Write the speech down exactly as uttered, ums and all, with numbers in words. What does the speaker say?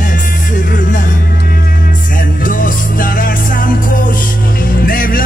Sırrına. Sen dost ararsan koş Mevla.